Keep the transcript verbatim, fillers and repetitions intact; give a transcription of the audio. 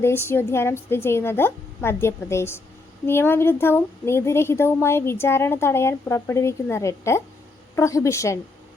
ദേശീയോദ്യാനം സ്ഥിതി ചെയ്യുന്നത് മധ്യപ്രദേശ്. നിയമവിരുദ്ധവും നീതിരഹിതവുമായ വിചാരണ തടയാൻ പുറപ്പെടുവിക്കുന്ന റിട്ട് പ്രൊഹിബിഷൻ.